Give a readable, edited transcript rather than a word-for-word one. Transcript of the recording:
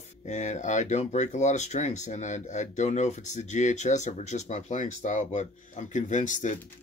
And I don't break a lot of strings, and I don't know if it's the GHS or if it's just my playing style, but I'm convinced that